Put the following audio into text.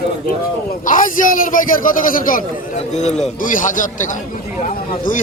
আজ জিয়ালের বাইকের কত বছর কন? 2000 টাকা। দুই।